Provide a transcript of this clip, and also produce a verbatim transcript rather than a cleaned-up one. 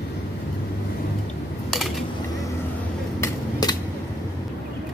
(no speech)